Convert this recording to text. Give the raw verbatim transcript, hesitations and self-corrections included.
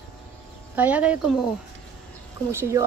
Vaya que como, como si yo.